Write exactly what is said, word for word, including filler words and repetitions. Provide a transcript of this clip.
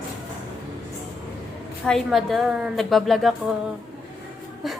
Hi, madam. Nagbablog ako.